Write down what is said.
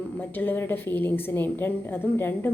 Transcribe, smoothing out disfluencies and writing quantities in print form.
മറ്റുള്ളവരുടെ ഫീലിങ്സിനെയും അതും രണ്ട്.